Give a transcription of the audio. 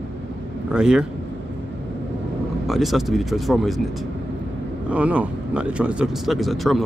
Right here. Oh, this has to be the transformer, isn't it? Oh no, not the transformer. It's like it's a terminal.